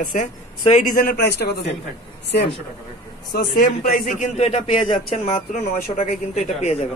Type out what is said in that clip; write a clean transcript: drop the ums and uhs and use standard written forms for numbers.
আছে। সো এই ডিজাইনের প্রাইসটা কত থাকবে? Same. So same প্রাইসে কিন্তু এটা পেয়ে যাচ্ছেন, মাত্র 900 টাকায় কিন্তু এটা পেয়ে যাবেন।